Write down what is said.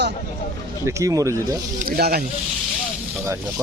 এটা কি মরিচ এটা? এটা আকাশি। আকাশি।